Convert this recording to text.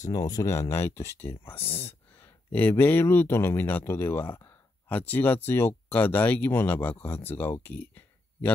の恐れはないとしています。ベイルートの港では8月4日大規模な爆発が起き、約